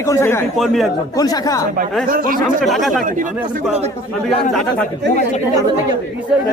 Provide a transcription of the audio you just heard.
কোন শাখা? কর্মী একজন। কোন শাখা? হ্যাঁ? আমি তো ঢাকা থাকি, আমি ঢাকা থাকি।